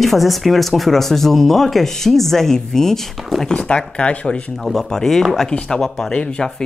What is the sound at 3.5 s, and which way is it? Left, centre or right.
Speech, centre.